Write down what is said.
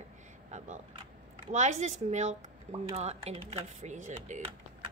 Why is this milk not in the freezer, dude?